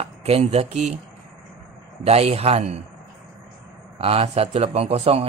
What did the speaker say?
Kenzaki Daihan 180.